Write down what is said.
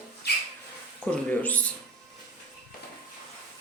Kuruluyoruz.